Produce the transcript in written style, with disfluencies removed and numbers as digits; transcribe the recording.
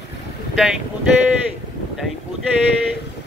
Tem poder, tem poder.